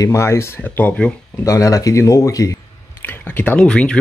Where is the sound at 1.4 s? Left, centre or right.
Left.